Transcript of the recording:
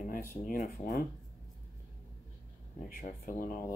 Nice and uniform. Make sure I fill in all